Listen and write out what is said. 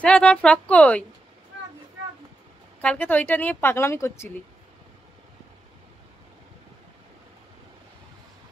তোমার ফ্রক কই? কালকে তো ওইটা নিয়ে পাগলামি করছিলি।